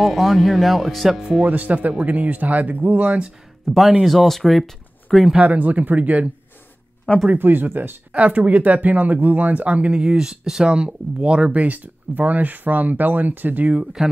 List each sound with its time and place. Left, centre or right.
0.0 s speech: centre
1.4 s speech: right
3.6 s speech: centre
5.4 s speech: right
7.3 s speech: right
8.1 s speech: right
10.0 s speech: centre; by 13.7 s right